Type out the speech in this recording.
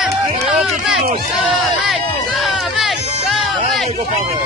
Tomek, Tomek, Tomek, Tomek! Dawaj go, Paweł.